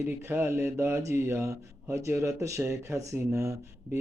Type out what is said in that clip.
Khaleda Zia, Hazrat Sheikh Hasina.